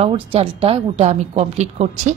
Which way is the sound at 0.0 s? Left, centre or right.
Right.